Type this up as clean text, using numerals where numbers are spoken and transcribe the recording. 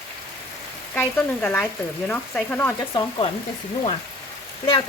ไก่ตัวหนึ่งก็หลายเติบอยู่เนาะใส่ข้าวนอนจักสองก่อนมันจะสินัว แล้ว